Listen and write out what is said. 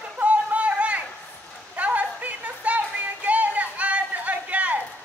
Upon my ranks, thou hast beaten us soundly again and again.